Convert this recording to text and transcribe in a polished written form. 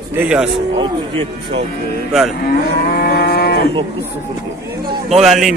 De gəlsin. 676. Bəli. 1904. 050.